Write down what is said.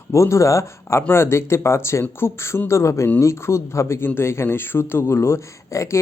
বন্ধুরা, আপনারা দেখতে পাচ্ছেন খুব সুন্দরভাবে নিখুঁতভাবে কিন্তু এখানে সুতোগুলো একে